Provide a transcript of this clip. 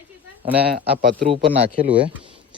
અને આ પતરું ઉપર નાખેલું હે.